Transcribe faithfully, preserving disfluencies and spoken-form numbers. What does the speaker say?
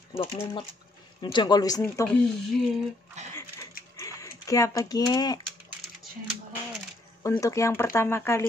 Mbok mumet. Jengkol wis entung. Iya. Ki apa ki? Jengkol. Untuk yang pertama kali.